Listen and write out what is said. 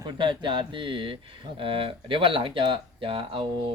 คุณท่านอาจารย์ที่ เดี๋ยววันหลังจะเอา